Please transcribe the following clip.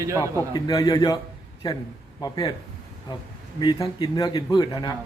ก็พวกกินเนื้อเยอะๆ เช่นประเภท มีทั้งกินเนื้อกินพืชนะ